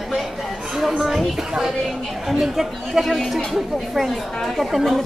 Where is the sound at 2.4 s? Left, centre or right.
Centre.